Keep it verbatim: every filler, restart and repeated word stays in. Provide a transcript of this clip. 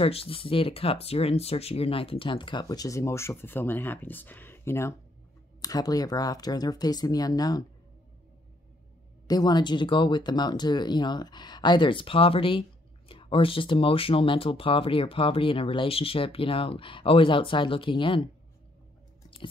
This is the Eight of Cups. You're in search of your ninth and tenth cup, which is emotional fulfillment and happiness, you know, happily ever after. And they're facing the unknown. They wanted you to go with them out into, you know, either it's poverty or it's just emotional, mental poverty, or poverty in a relationship, you know, always outside looking in.